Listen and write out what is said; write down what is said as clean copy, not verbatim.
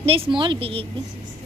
The small, big.